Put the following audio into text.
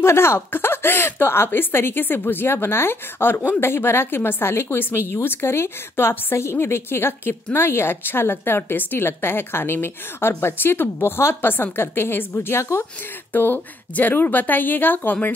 बना आपका। तो आप इस तरीके से भुजिया बनाएं और उन दही बड़ा के मसाले को इसमें यूज करें तो आप सही में देखिएगा कितना ये अच्छा लगता है और टेस्टी लगता है खाने में, और बच्चे तो बहुत पसंद करते हैं इस भुजिया को। तो जरूर बताइएगा कमेंट।